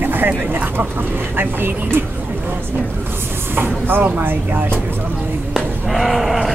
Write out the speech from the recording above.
I have it now. I'm eating. Oh my gosh, it was unbelievable.